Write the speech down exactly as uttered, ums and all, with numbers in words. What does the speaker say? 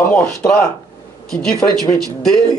Mostrar que, diferentemente dele,